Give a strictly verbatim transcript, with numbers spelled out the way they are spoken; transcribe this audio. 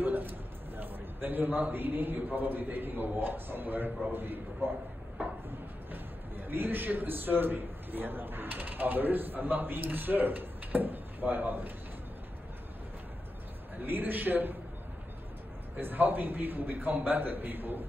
Then you're not leading, you're probably taking a walk somewhere, probably in the park. Leadership is serving others and not being served by others. And leadership is helping people become better people.